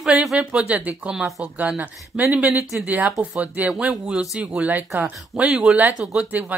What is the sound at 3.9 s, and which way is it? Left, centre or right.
Speech, centre.